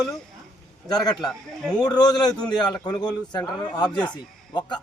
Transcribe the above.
జరగట్లా. 3 రోజులు అవుతుంది వాళ్ళ కొనుగోలు సెంటర్ ఆఫ్ చేసి. ఒక్క